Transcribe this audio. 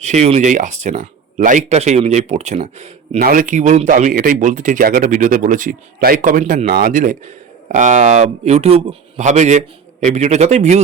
সেই অনুযায়ী আসছে না, লাইকটা সেই অনুযায়ী পড়ছে না। নাহলে কী বলুন তো, আমি এটাই বলতে চাইছি, আগে একটা ভিডিওতে বলেছি, লাইক কমেন্টটা না দিলে ইউটিউব ভাবে যে এই ভিডিওটা যতই ভিউজ।